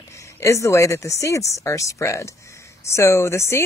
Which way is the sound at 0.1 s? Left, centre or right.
Left.